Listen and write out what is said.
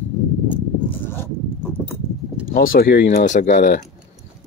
Also here you notice I've got a